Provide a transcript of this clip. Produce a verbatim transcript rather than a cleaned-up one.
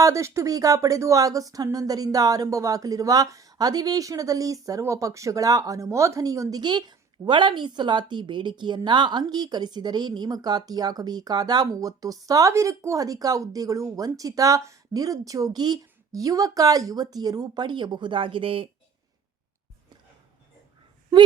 ಆದಷ್ಟು ಬೇಗ ಪಡೆದು ಆಗಸ್ಟ್ ಹನ್ನೊಂದರಿಂದ ಆರಂಭವಾಗಲಿರುವ ಅಧಿವೇಶನದಲ್ಲಿ ಸರ್ವ ಪಕ್ಷಗಳ ಅನುಮೋದನೆಯೊಂದಿಗೆ ಒಳ ಮೀಸಲಾತಿ ಬೇಡಿಕೆಯನ್ನ ಅಂಗೀಕರಿಸಿದರೆ ನೇಮಕಾತಿಯಾಗಬೇಕಾದ ಮೂವತ್ತು ಸಾವಿರಕ್ಕೂ ಅಧಿಕ ಹುದ್ದೆಗಳು ವಂಚಿತ ನಿರುದ್ಯೋಗಿ ಯುವಕ ಯುವತಿಯರು ಪಡೆಯಬಹುದಾಗಿದೆ.